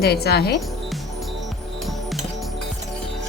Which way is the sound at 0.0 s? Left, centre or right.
Left.